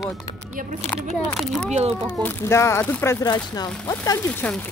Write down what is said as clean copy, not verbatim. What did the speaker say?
Вот. Я просто привыкла, что не в белой упаковке. Да, а тут прозрачно. Вот так, девчонки.